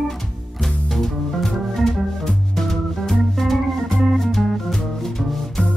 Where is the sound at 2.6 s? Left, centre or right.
Centre.